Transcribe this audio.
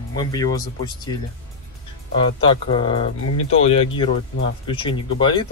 Мы бы его запустили. Так, магнитола реагирует на включение габаритов.